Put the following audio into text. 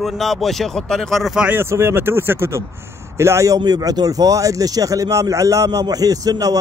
والناب وشيخ الطريقة الرفاعية الصوفية متروسة كتب إلى يوم يبعثون. الفوائد للشيخ الإمام العلامة محيي السنة.